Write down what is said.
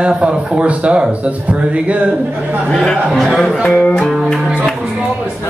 Out of 4 stars. That's pretty good.